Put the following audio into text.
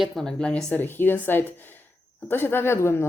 Świetną jak dla mnie serię Hidden Side, no to się zawiodłem, no.